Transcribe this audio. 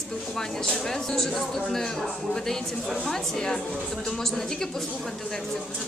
Спілкування живе, дуже доступно видається інформація, тобто можна не тільки послухати лекцію,